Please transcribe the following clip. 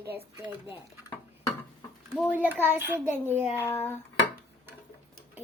Gösterdi. Böyle karşı deniyor.